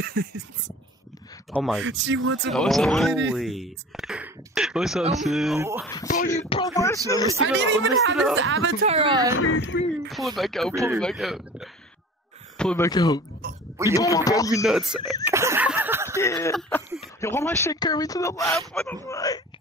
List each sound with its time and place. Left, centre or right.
0.0 s a sound: right
1.5 s speech: centre
1.8 s speech: right
2.5 s speech: centre
6.0 s a sound: left
6.5 s speech: centre
7.3 s speech: right
8.8 s a woman's voice: right
9.3 s speech: left
10.0 s speech: centre
14.6 s speech: centre
15.2 s a sound: centre
16.2 s speech: centre